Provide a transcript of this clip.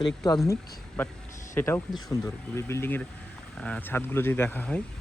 একটু আধুনিক, বাট সেটাও কিন্তু সুন্দর। বিল্ডিংয়ের ছাদগুলো যদি দেখা হয়।